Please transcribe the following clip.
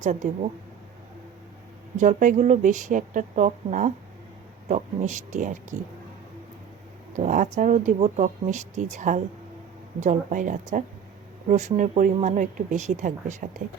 আচার দেব। জলপাইগুলো বেশি একটা টক না, টক মিষ্টি আর কি। তো আচারও দিব টক মিষ্টি ঝাল জলপাইয়ের আচার। রসুনের পরিমাণও একটু বেশি থাকবে সাথে।